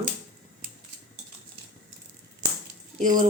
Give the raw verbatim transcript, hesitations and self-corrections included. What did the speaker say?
இது ஒரு.